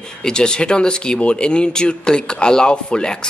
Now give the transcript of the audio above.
is just hit on this keyboard and you need to click allow full access.